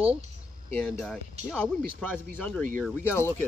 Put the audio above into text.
And you know, I wouldn't be surprised if he's under a year. We got to look at